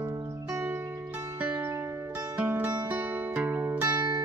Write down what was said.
(no speech)